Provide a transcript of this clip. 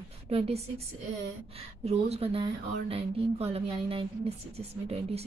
26 रोज़ बनाएं और 19 कॉलम यानी 19 स्टिचेस में 26।